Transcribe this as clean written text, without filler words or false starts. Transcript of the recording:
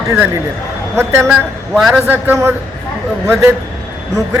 झालेली आहेत. मग त्यांना वारस हक्कामध्ये नोकरी.